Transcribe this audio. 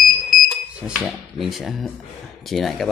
Mình sẽ chỉ lại các bạn.